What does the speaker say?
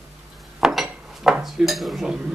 Jetzt fehlt da schon.